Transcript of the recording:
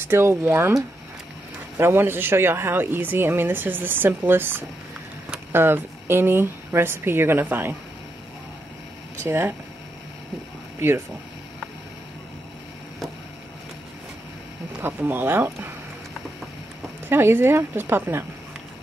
Still warm, but I wanted to show y'all how easy. I mean, this is the simplest of any recipe you're gonna find. See that? Beautiful. Pop them all out. See how easy they are? Just popping out.